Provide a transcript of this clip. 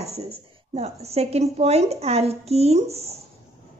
Gases. Now second point, alkenes.